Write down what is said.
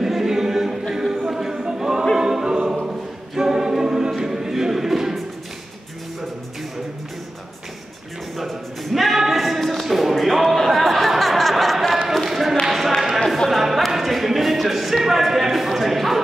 Now this is a story all about how that book turned upside down, but I'd like to take a minute to sit right there. I'll tell you how.